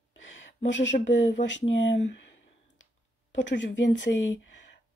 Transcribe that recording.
Może żeby właśnie poczuć więcej.